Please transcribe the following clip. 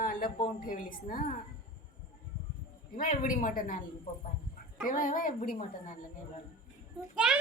लपवून ठेवलीस ना. तेव्हा एवढी मटण आणली पप्पाने, तेव्हा एवढी मटण आणलं नाही.